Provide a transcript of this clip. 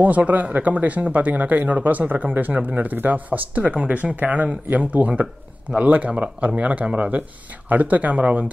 சொல்கிற ரெக்கமெண்டேஷன் பார்த்தீங்கன்னாக்கா, என்னோட பர்சனல் ரெக்கமெண்டேஷன் அப்படின்னு எடுத்துக்கிட்டால் first recommendation Canon M200, நல்ல கேமரா, அருமையான கேமரா அது. அடுத்த கேமரா வந்து